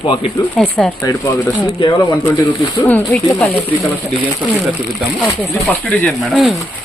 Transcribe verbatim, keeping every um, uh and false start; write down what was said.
Pocket. Yes sir. Side pocket వస్తుంది. కేవలం one twenty rupees. వీటిలో colours. Three colours designs ఒకేసారి చూపిద్దాము. Okay, ఇది first design madam.